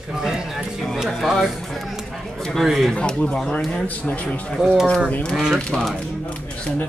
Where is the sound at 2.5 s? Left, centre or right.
Centre.